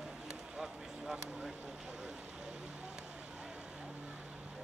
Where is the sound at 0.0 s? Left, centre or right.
Centre.